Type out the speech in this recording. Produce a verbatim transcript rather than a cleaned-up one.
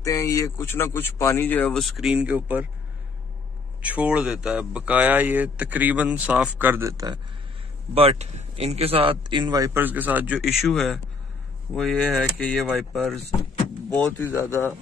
हैं ये कुछ ना कुछ पानी जो है वो स्क्रीन के ऊपर छोड़ देता है, बकाया ये तकरीबन साफ कर देता है। बट इनके साथ, इन वाइपर्स के साथ जो इशू है वो ये है कि ये वाइपर्स बहुत ही ज़्यादा।